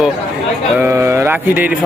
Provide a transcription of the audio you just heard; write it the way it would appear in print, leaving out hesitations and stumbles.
Rakhi dairy.